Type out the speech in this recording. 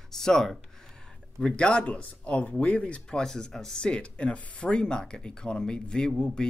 So, regardless of where these prices are set in a free market economy, there will be